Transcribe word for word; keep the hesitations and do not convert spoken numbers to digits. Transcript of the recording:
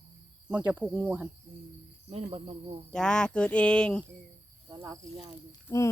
มึงจะผูกงูหัน อืมไม่นบนมันงู จ้าเกิดเอง เออแต่ลาวที่ยายอยู่ อืม.